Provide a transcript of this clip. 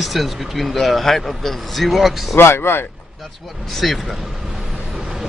Distance between the height of the Xerox. Right. That's what saved her.